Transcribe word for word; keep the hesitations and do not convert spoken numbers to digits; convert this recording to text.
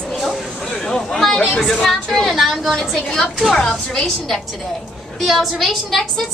My name's Catherine, and I'm going to take you up to our observation deck today. The observation deck sits